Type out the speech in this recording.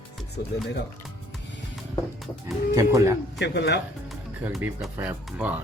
สุดๆเลยไหมครับ เข้มข้นแล้ว เข้มข้นแล้ว เครื่องดริปกาแฟก็